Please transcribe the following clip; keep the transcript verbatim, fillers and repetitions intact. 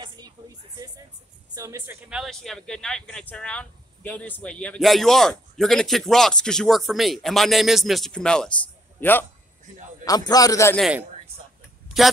Doesn't need police assistance. So, Mister Camellis, you have a good night. We're gonna turn around, go this way. You have a good Yeah, you are. You're gonna kick rocks because you work for me. And my name is Mister Camellis. Yep. I'm proud of that name. Catch